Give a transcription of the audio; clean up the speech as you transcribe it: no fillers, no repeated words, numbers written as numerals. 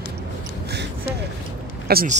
That's insane.